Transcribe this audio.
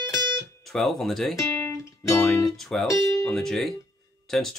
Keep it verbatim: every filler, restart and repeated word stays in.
twelve on the D, nine, twelve on the G, ten to